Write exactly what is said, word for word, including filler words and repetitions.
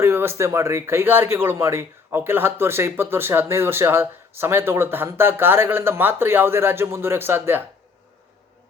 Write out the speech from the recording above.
ವ್ಯವಸ್ಥೆ ಮಾಡಿರಿ, ಕೈಗಾರಿಕೆಗಳು ಮಾಡಿ. ಅವಕ್ಕೆಲ್ಲ ಹತ್ತು ವರ್ಷ, ಇಪ್ಪತ್ತು ವರ್ಷ, ಹದಿನೈದು ವರ್ಷ ಸಮಯ ತಗೊಳುತ್ತೆ. ಅಂಥ ಕಾರ್ಯಗಳಿಂದ ಮಾತ್ರ ಯಾವುದೇ ರಾಜ್ಯ ಮುಂದುವರಿಯೋಕ್ಕೆ ಸಾಧ್ಯ.